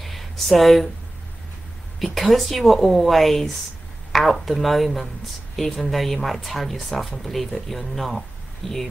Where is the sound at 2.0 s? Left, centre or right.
Centre.